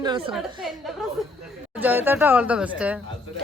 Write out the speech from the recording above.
ജോയത്തേട്ട, all the best.